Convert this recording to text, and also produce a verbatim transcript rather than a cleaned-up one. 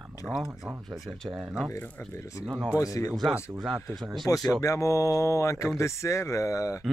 Certo, no? No? Cioè, cioè, cioè, no? È vero, è vero, sì. Un No, no, eh, po' sì, un po' sì. usate, usate, cioè nel Un po' sì, senso, abbiamo anche un ecco. dessert. eh,